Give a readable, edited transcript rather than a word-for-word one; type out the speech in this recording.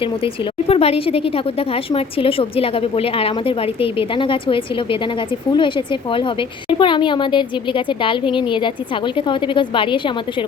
মতোই ছিল। এরপর বাড়ি এসে দেখি ঠাকুরদা ঘাস মারছিল সবজি লাগাবে বলে। আর আমাদের বাড়িতে এই বেদানা গাছ হয়েছিল, বেদানা গাছে ফুলও এসেছে, ফল হবে। এরপর আমি আমাদের জিবলি গাছের ডাল ভেঙে নিয়ে যাচ্ছি ছাগলকে খাওয়াতে, because বাড়ি এসে আমার তো সেরকম।